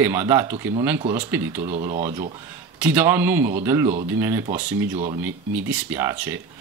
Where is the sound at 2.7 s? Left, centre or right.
Centre.